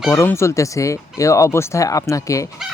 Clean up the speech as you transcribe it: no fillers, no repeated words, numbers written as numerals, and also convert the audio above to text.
গরম চলতেছে, এ অবস্থায় আপনাকে।